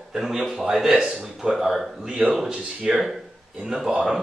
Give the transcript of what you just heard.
Then we apply this. We put our leel, which is here, in the bottom.